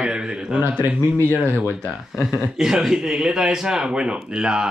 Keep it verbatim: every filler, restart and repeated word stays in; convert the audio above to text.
Unas tres mil millones de vueltas. Y la bicicleta esa, bueno, la...